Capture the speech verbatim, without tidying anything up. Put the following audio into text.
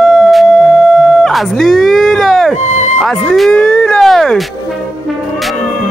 Azilile! Azilile!